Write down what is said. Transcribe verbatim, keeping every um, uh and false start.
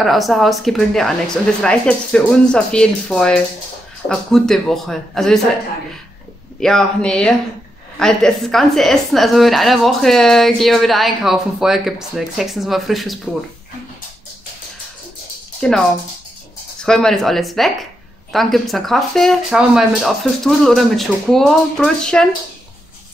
Außer Haus geht, bringt ja auch nichts. Und das reicht jetzt für uns auf jeden Fall eine gute Woche. Also das, Zwei Tage. Ja, nee. Also das, das ganze Essen, also in einer Woche gehen wir wieder einkaufen, vorher gibt's nichts. Höchstens mal frisches Brot. Genau. Jetzt räumen wir das alles weg. Dann gibt's einen Kaffee. Schauen wir mal mit Apfelstrudel oder mit Schokobrötchen.